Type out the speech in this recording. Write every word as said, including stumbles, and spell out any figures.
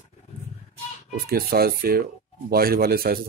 उसके साइज़ से, बाहर वाले साइज़ से।